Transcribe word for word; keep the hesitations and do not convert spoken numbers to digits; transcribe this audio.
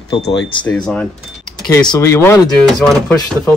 Filter light stays on. Okay, so what you wanna do is you wanna push the filter.